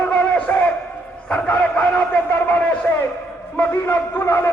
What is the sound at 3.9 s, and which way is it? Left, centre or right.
Speech, left.